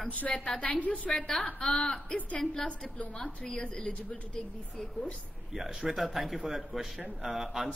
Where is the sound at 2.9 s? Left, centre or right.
Left.